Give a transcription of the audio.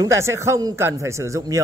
Chúng ta sẽ không cần phải sử dụng nhiều.